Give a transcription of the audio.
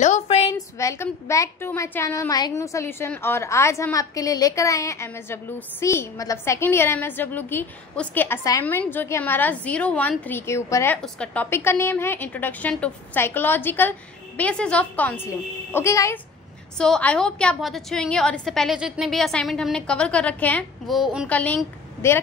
Hello friends, welcome back to my channel my new solution. और आज हम आपके लिए लेकर आए हैं MSWC, मतलब second year MSW की उसके असाइनमेंट जो कि हमारा 013 के ऊपर है। उसका टॉपिक का नेम है introduction to psychological basis of counselling. Okay guys, so I hope कि आप बहुत अच्छे होंगे। और इससे पहले जो इतने भी असाइनमेंट हमने कवर कर रखे हैं वो उनका लिंक दे रखा।